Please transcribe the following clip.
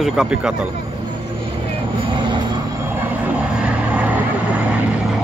Că a picat ăla.